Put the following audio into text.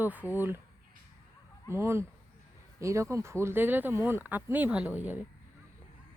ফুল, মন এইরকম ফুল দেখলে তো মন আপনিই ভালো হয়ে যাবে।